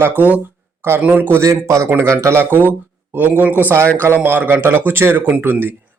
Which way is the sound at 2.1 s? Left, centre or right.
Right.